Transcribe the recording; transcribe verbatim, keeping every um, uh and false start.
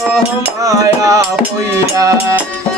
মায়া হইয়া।